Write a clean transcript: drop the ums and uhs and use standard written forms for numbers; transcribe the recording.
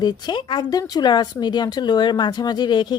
দিচ্ছি। একদম চুলার আঁচ medium to low এর মাঝামাঝি রেখে।